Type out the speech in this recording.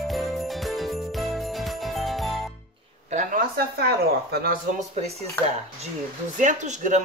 Para nossa farofa, nós vamos precisar de 200 gramas.